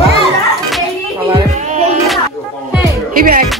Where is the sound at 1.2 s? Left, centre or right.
Right.